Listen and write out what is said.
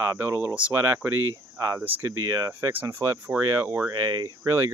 Build a little sweat equity. This could be a fix and flip for you, or a really